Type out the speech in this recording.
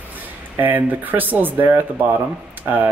And the crystals there at the bottom.